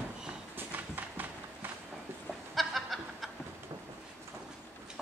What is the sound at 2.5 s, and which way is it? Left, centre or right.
Snicker, centre.